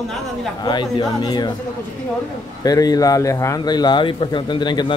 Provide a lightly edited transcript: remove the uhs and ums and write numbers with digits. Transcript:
Ay, Dios mío. Pero y la Alejandra y la Abby, pues que no tendrían que andar.